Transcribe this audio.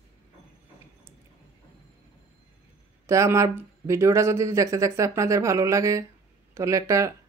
তা আমার ভিডিওটা যদি দেখতে দেখতে আপনাদের ভালো লাগে তাহলে একটা